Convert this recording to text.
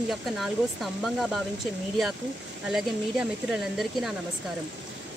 యొక్క నాలుగో స్తంభంగా భావించే మీడియాకు, అలాగే మీడియా మిత్రులందరికీ నా నమస్కారం.